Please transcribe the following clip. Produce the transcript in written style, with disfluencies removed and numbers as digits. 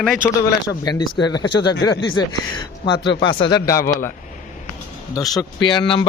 নাই, ছোটবেলায় সব ব্যান্ডেজ করে সোজা করে দিছে। মাত্র 5000 ডাবলা। দর্শক, পেয়ার নাম্বার।